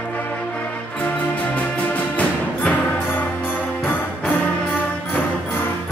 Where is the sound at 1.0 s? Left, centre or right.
Left.